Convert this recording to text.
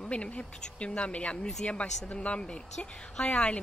Benim hep küçüklüğümden beri, yani müziğe başladığımdan beri ki hayalim.